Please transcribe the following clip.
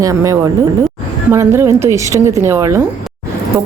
అమ్మేవాళ్ళు. మనందరం ఎంతో ఇష్టంగా తినేవాళ్ళం.